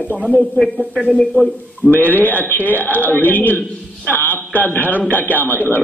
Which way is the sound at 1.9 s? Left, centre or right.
Left.